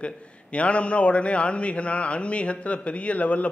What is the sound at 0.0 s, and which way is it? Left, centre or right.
A man's voice, left.